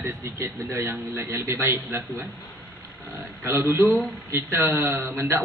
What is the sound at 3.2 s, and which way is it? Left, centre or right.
A man's voice, right.